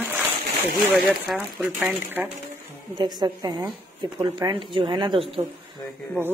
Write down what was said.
यही वजह था फुल पैंट का। देख सकते हैं ये फुल पैंट जो है ना दोस्तों, बहुत।